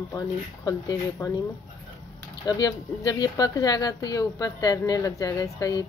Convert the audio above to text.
पानी खौलते हुए पानी में। अब जब ये पक जाएगा तो ये ऊपर तैरने लग जाएगा, इसका ये।